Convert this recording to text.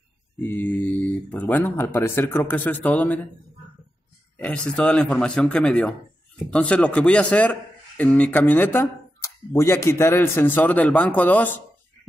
Y pues bueno, al parecer creo que eso es todo, miren. Esa es toda la información que me dio. Entonces lo que voy a hacer en mi camioneta, voy a quitar el sensor del banco 2.